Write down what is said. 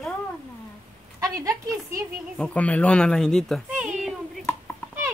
La verdad que sí, fíjese. No comelona la indita. Sí, hombre.